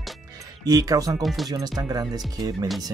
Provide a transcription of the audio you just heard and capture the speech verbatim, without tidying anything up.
Y causan confusiones tan grandes que me dicen